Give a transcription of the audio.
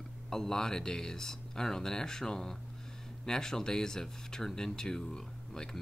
A lot of days. I don't know, the national days have turned into like